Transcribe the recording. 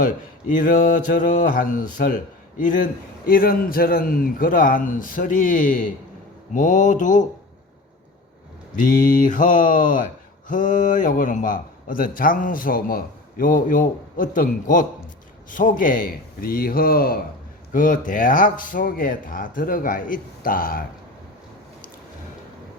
이러저러한 설, 이런저런 그러한 설이 모두 里合 허 요거는 뭐 어떤 장소 뭐 요 어떤 곳 속에 里合 그 대학 속에 다 들어가 있다.